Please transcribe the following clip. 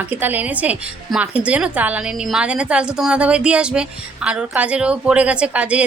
কি তাল এনেছে? মা কিন্তু যেন তাল আনেনি। মা জানে তাল তো তোমার দাদাভাই দিয়ে আসবে, আর ওর কাজেরও পড়ে গেছে, কাজে।